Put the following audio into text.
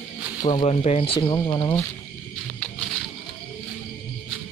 Buang-buang bensin bang, gimana bang?